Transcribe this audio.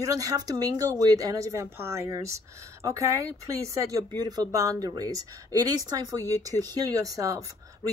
You don't have to mingle with energy vampires, okay? Please set your beautiful boundaries. It is time for you to heal yourself.